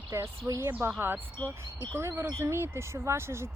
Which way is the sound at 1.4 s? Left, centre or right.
Right.